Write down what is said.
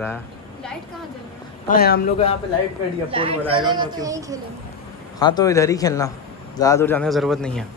Light कहाँ जल रहा है? हाँ हम लोग यहाँ पे लाइट कर दिया पोल वाला, I don't know क्यों। यहीं खेलेंगे। हाँ तो इधर ही खेलना, ज़्यादा दूर जाने की ज़रूरत नहीं है।